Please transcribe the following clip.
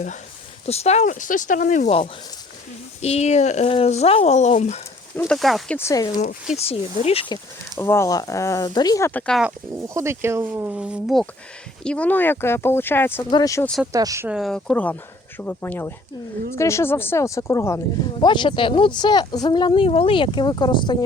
То з тої сторони вал. І за валом, ну така в кінці доріжки вала, доріга така уходить в бок. І воно як виходить, до речі, це теж курган, щоб ви поняли. Скоріше за все, оце кургани. Бачите, ну це земляні вали, які використані.